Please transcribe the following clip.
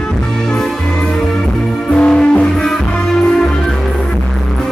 (no speech)